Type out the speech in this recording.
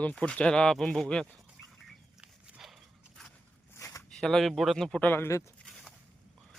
अजून पुढच्याला आपण बघूयात. ह्याला बी बुडातनं फुटा लागलेत.